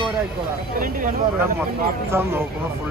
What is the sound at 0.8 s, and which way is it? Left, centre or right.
Speech, right.